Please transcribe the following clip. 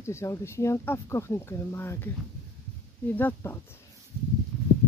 Je zou dus hier een afkorting kunnen maken. Via dat pad.